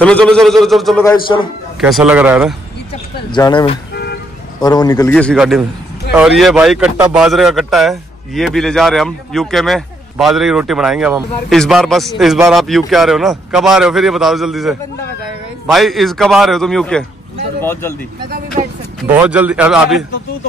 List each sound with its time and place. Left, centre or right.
0.0 s speech: centre
3.3 s speech: centre
3.9 s vehicle: left
4.6 s speech: centre
19.1 s speech: centre